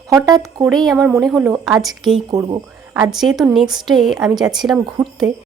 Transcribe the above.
হঠাৎ করেই আমার মনে হলো আজকেই করব। আর যেহেতু নেক্সট ডে আমি যাচ্ছিলাম ঘুরতে।